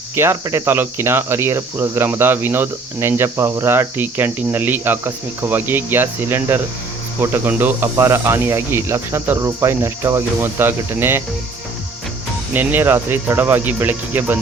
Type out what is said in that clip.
ಕೆಆರ್ಪೇಟೆ ತಾಲೂಕಿನ ಹರಿಹರಪುರ ಗ್ರಾಮದ ವಿನೋದ್ ನಂಜಪ್ಪ ಅವರ ಟೀ ಕ್ಯಾಂಟೀನ್ನಲ್ಲಿ ಆಕಸ್ಮಿಕವಾಗಿ ಗ್ಯಾಸ್ ಸಿಲಿಂಡರ್ ಸ್ಫೋಟಗೊಂಡು ಅಪಾರ ಹಾನಿಯಾಗಿ ಲಕ್ಷಾಂತರ ರೂಪಾಯಿ ನಷ್ಟವಾಗಿರುವಂತಹ ಘಟನೆ ನಿನ್ನೆ ರಾತ್ರಿ ತಡವಾಗಿ ಬೆಳಕಿಗೆ ಬಂದಿದೆ.